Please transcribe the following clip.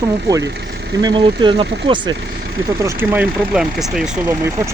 Тому полі. І ми молотили на покоси, і то трошки маємо проблемки з тією соломою. Хочу.